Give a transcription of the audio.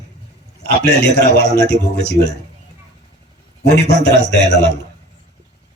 आपल्या लेकरा बाळांना ती भोगायची वेळ आहे. कोणी पण त्रास द्यायला लागला.